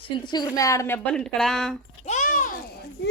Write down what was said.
చింత చిగురు మేడం ఎబ్బలు ఇంటికాడ.